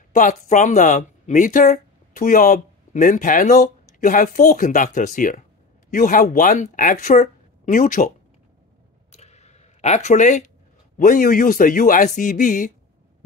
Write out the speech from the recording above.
But from the meter to your main panel, you have four conductors here. You have one extra neutral. Actually, when you use the USEB,